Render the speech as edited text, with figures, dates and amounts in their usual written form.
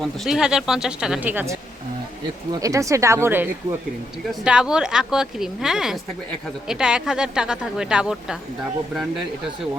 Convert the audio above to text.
2050 টাকা, ঠিক আছে। এটা হচ্ছে ডাবরের। একুয়া ক্রিম, ঠিক আছে। ডাবর অ্যাকোয়া ক্রিম, হ্যাঁ। প্রাইস থাকবে 1000। এটা 1000 টাকা থাকবে ডাবরটা। ডাবর ব্র্যান্ডের, এটা হচ্ছে।